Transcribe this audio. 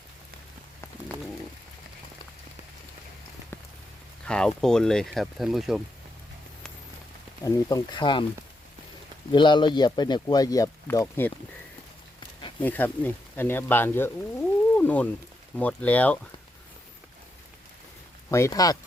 ขาวโพลนเลยครับท่านผู้ชม อันนี้ต้องข้าม เวลาเราเหยียบไปเนี่ยกลัวเหยียบดอกเห็ด นี่ครับ นี่ อันนี้บานเยอะอู้นู่นหมดแล้ว หอยทาก